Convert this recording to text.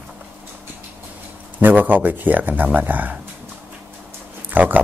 นึกว่าเข้าไปเคลียร์กันธรรมดา เขากลับ